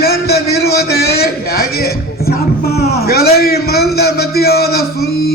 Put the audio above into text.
ಚಂಡ ನಿರುವುದೇ ಹೇಗೆ? ಎಲೈ ಮಂದ ಮತಿಯಾದ.